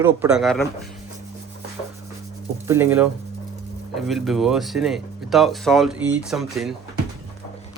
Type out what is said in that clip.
ഉപ്പിടാം, കാരണം ഉപ്പില്ലെങ്കിലോ will be worse. Without salt eat something.